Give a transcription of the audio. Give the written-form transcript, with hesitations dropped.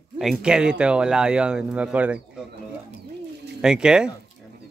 ¿En qué viste volado yo? No me acuerdo. ¿En qué?